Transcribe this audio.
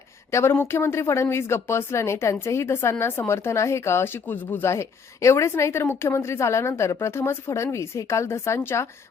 त्यावर मुख्यमंत्री फडणवीस गप्प असल्याने त्यांचेही धसांना समर्थन आहे का, अशी कुजबूज आहे. एवढेच नाही तर मुख्यमंत्री झाल्यानंतर प्रथमच फडणवीस हे काल धसांच्या